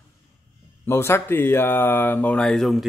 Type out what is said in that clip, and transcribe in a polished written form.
Màu sắc thì màu này dùng thì.